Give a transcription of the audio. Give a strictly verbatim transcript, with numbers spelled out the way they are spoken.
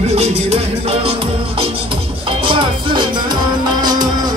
ही रहना, पास न आना।